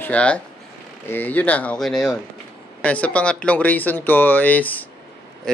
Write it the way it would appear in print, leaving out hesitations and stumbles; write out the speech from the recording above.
Siya, eh yun na, okay na yun. Sa pangatlong reason ko is,